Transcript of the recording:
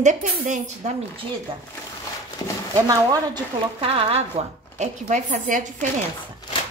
Independente da medida, é na hora de colocar a água é que vai fazer a diferença.